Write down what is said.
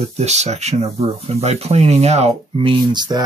With this section of roof. And by planing out means that